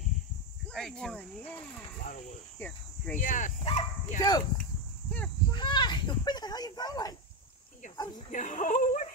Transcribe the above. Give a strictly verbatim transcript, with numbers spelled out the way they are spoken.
Good All right, two. one, yeah. A lot of work. Here, Gracie. Yeah. Yeah. Two. Here. Why? Where the hell are you going? He goes, no.